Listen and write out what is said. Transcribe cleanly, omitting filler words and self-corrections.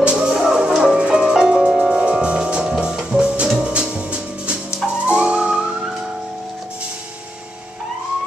(no speech)